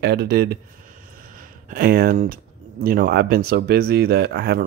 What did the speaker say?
Edited, and you know, I've been so busy that I haven't